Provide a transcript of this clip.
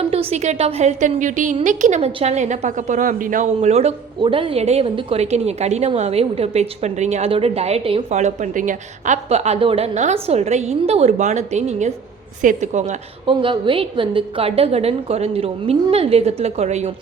To secret of health and beauty. இன்றைக்கி நம்ம channel என்ன பார்க்க போகிறோம் அப்படின்னா, உங்களோட உடல் எடையை வந்து குறைக்க நீங்கள் கடினமாகவே உடற்பயிற்சி பண்ணுறீங்க, அதோட டயட்டையும் ஃபாலோ பண்ணுறீங்க. அப்போ அதோட நான் சொல்கிற இந்த ஒரு பானத்தையும் நீங்கள் சேர்த்துக்கோங்க. உங்கள் வெயிட் வந்து கடகடன்னு குறைஞ்சிரும், மின்னல் வேகத்தில் குறையும்.